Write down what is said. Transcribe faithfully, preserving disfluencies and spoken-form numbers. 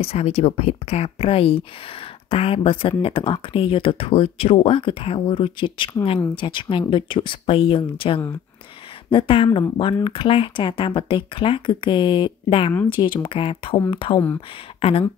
ដោយសារវាជាប្រភេទផ្កាព្រៃ តែបើសិនអ្នកទាំងអស់គ្នាយកទៅធ្វើជ្រក់ គឺថាអូយរសជាតិឆ្ងាញ់ ចា ឆ្ងាញ់ដូចជ្រក់ស្ពៃយើងអញ្ចឹង។ នៅតាមតំបន់ខ្លះ ចា តាមប្រទេសខ្លះ គឺគេដាំជាចំការធំធំ អាហ្នឹង។